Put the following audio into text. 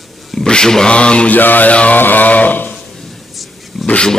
वृषभानुजायाः।